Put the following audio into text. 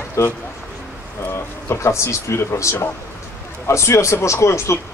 Të përkatësisë tyre profesionale. Arsyeja pse po shkojmë kështu.